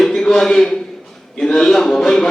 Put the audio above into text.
ವೈಯಕ್ತಿಕವಾಗಿ ಇದನ್ನೆಲ್ಲ ಮೊಬೈಲ್.